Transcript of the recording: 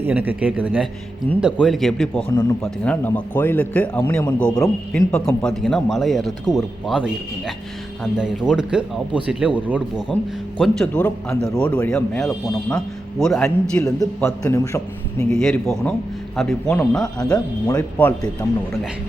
எனக்கு கேட்குதுங்க. இந்த கோயிலுக்கு எப்படி போகணும்னு பார்த்தீங்கன்னா, நம்ம கோயிலுக்கு அம்மணியம்மன் கோபுரம் பின்பக்கம் பார்த்தீங்கன்னா மலை ஏறுறதுக்கு ஒரு பாதை இருக்குங்க. அந்த ரோடுக்கு ஆப்போசிட்லேயே ஒரு ரோடு போகும். கொஞ்சம் தூரம் அந்த ரோடு வழியாக மேலே போனோம்னா ஒரு 5லேருந்து 10 நிமிஷம் நீங்கள் ஏறி போகணும். அப்படி போனோம்னா அங்கே முளைப்பால் தீர்த்தம்னு வருங்க.